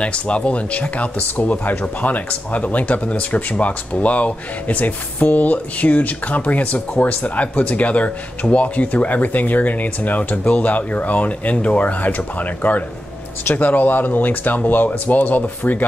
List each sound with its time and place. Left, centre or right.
0.0 s speech: left